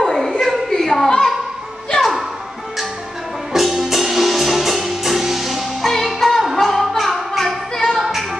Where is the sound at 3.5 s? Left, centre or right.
Centre.